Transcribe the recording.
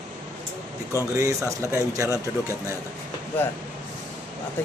ते काँग्रेस असला काय विचार आमच्या डोक्यात नाही आता. बर, आता.